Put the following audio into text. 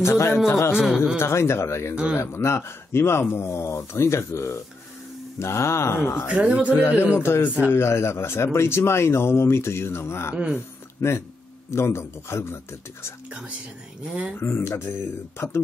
像代も、高いんだから、現像代もな。今はもう、とにかく、なあ、いくらでも撮れる。いくらでも撮れるというあれだからさ、やっぱり一枚の重みというのが、ね、どんどんこう軽くなってるっていうかさ。かもしれないね。うん、だって、パッと。